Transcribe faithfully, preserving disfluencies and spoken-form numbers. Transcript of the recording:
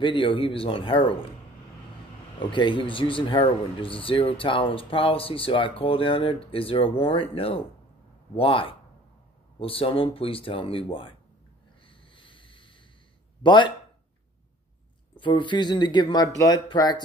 Video, he was on heroin. Okay, he was using heroin. There's a zero tolerance policy, so I called down there. Is there a warrant? No. Why? Will someone please tell me why? But for refusing to give my blood, practice.